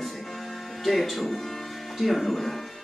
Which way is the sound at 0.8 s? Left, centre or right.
Centre.